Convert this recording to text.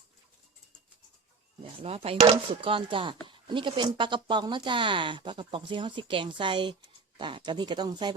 เดี๋ยวรอไฟหุ้มสุกก่อนจ้าอันนี้ก็เป็นปลากระป๋องนะจ้าปลากระป๋องที่เขาสิแกงใส่แต่กะทิก็ต้องใส่